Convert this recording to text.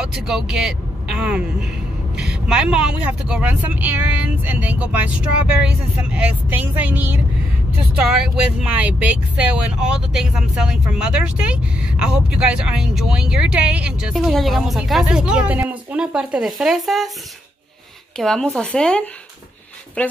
To go get my mom. We have to go run some errands and then go buy strawberries and some things I need to start with my bake sale and all the things I'm selling for Mother's Day. I hope you guys are enjoying your day and just Ya llegamos a casa y aquí ya tenemos una parte de fresas que vamos a hacer.